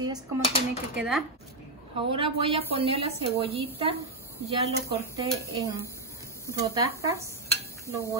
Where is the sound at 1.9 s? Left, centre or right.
Centre.